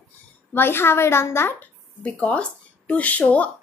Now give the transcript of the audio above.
Why have I done that? Because to show